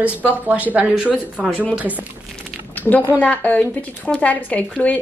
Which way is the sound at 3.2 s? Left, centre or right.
Left.